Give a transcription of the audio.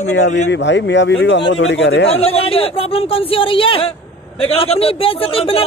मियाँ बीवी भाई, मियाँ बीवी को हम थोड़ी कह रहे हैं। प्रॉब्लम कौन सी हो रही है? अपनी बेइज्जती बिना।